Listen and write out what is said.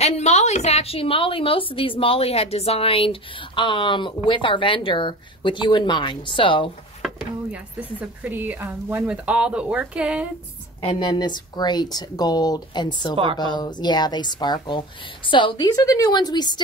And Molly's actually, Molly, most of these Molly had designed with our vendor, with you in mind. So. Oh, yes. This is a pretty one with all the orchids. And then this great gold and silver sparkle. Bows. Yeah, they sparkle. So these are the new ones we still.